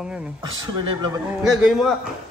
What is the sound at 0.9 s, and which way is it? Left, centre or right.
Speech, centre.